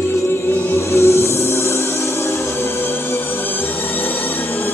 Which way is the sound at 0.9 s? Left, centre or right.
Left.